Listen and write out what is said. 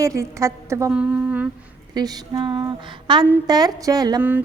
తత్వం కృష్ణ అంతర్జలం.